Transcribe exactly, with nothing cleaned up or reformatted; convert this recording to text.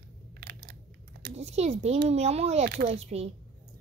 This kid's beaming me. I'm only at two H P.